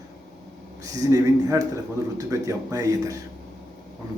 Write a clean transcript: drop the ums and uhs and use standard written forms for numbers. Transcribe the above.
Sizin evin her tarafını rutubet yapmaya yeter. Onun